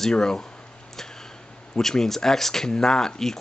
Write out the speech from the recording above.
0, which means x cannot equal